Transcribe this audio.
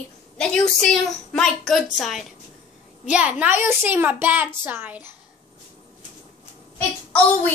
Then you see my good side. Yeah, now you see my bad side. It's always.